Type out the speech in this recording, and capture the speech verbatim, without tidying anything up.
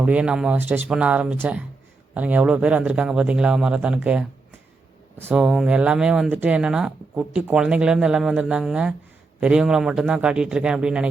அப்படியே நம்ம ஸ்ட்ரெச் பண்ண ஆரம்பித்தேன். பாருங்கள், எவ்வளோ பேர் வந்திருக்காங்க பார்த்தீங்களா மாரத்தானுக்கு. ஸோ அவங்க எல்லாமே வந்துட்டு என்னென்னா குட்டி குழந்தைங்கலேருந்து எல்லாமே வந்திருந்தாங்கங்க. பெரியவங்களை மட்டும்தான் காட்டிகிட்ருக்கேன் அப்படின்னு நினைக்கிறேன்.